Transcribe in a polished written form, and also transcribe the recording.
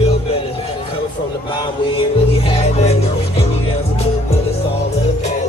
Feel better. Coming from the bottom, we ain't really had nothing. Hand me downs and goodwill, it's all in the past.